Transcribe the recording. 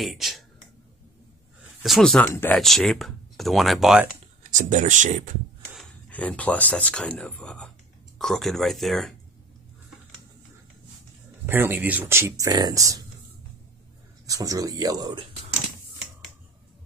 Age. This one's not in bad shape, but the one I bought is in better shape. And plus, that's kind of crooked right there. Apparently, these were cheap fans. This one's really yellowed.